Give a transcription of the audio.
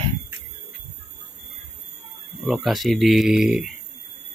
Lokasi di.